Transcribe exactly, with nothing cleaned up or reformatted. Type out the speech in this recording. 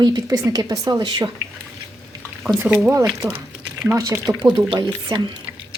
Мої підписники писали, що консервували, то начебто подобається.